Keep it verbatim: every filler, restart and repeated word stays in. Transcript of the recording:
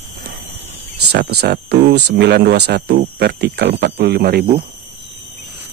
satu satu sembilan dua satu vertikal empat puluh lima ribu.